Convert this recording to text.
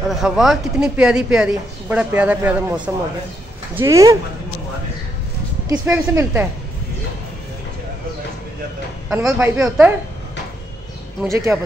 और हवा कितनी प्यारी प्यारी, बड़ा प्यारा प्यारा मौसम हो गया जी। किस पे से मिलता है? अनवर भाई पे होता है, मुझे क्या पता।